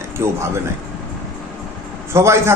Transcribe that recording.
কেউ ভাবে নাই। সবাই।